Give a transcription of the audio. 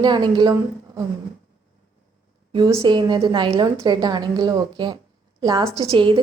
ആണെങ്കിലും യൂസ് ചെയ്യുന്നത് nylon thread ആണെങ്കിലും ഒക്കെ ലാസ്റ്റ് ചെയ്ത്.